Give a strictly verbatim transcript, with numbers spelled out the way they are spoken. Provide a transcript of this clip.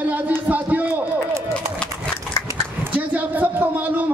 अजीज साथियों, जैसे आप सबको मालूम।